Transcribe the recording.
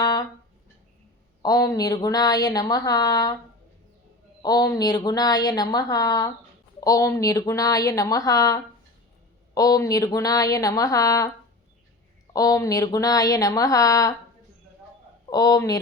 ॐ निर्गुणाय नमः. ॐ निर्गुणाय नमः. ॐ निर्गुणाय नमः. ॐ निर्गुणाय नमः. ॐ निर्गुणाय नमः. ॐ.